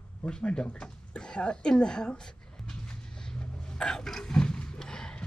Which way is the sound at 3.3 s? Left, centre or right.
Centre.